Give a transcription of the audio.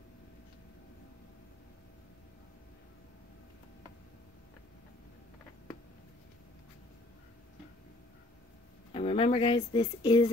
And remember, guys, this is